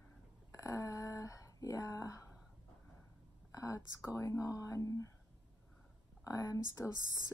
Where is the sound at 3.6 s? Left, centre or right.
Left.